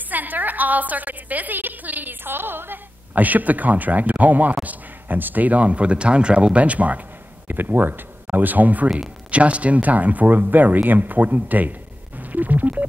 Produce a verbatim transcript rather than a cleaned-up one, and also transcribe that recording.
Center, all circuits busy. Please hold. I shipped the contract to home office and stayed on for the time travel benchmark. If it worked, I was home free, just in time for a very important date.